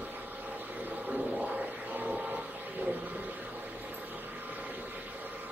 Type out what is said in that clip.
(no speech)